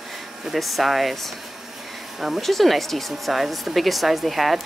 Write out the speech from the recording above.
For this size, which is a nice decent size. It's the biggest size they had.